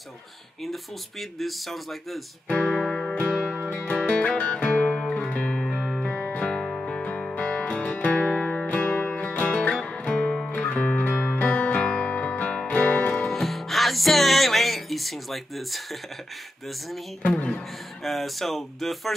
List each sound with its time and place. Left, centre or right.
1.4 s speech: centre
2.4 s music: centre
5.8 s music: centre
6.1 s music: left
8.4 s music: centre; by 13.3 s left
13.3 s music: centre
17.3 s speech: centre
18.0 s speech: centre